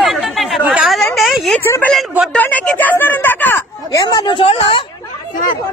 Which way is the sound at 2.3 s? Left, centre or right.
Centre.